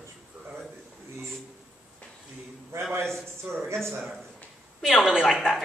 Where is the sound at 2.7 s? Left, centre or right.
Right.